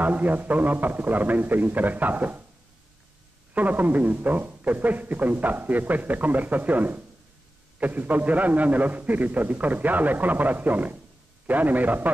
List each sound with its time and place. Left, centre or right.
0.0 s speech: right
3.5 s speech: right